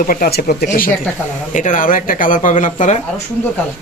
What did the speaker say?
দোপাট্টা আছে প্রত্যেকটার সাথে। এটার আরো একটা কালার পাবেন আপনারা, আরো সুন্দর কালার।